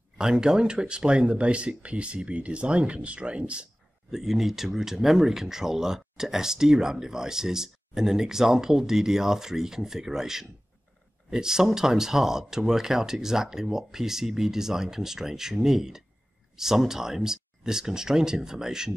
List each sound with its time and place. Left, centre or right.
0.2 s speech: centre
4.1 s speech: centre